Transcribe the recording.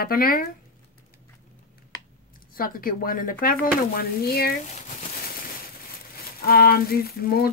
Sharpener. So I could get one in the craft room and one in here. These